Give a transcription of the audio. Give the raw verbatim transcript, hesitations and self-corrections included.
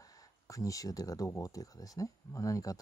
国衆というか同号というかですね、まあ、何か。